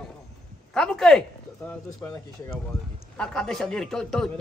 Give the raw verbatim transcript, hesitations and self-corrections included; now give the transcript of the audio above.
Acaba o quê? Tá, tô esperando aqui chegar o balde aqui. A cabeça dele, todo, todo.